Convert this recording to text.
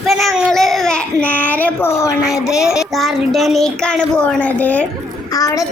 ഇപ്പൊ ഞങ്ങള് നേരെ പോണത് ഗാർഡനിലേക്കാണ് പോണത്. അവിടെ.